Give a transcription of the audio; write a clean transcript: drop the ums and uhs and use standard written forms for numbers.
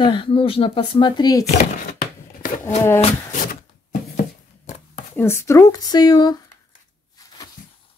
Нужно посмотреть инструкцию.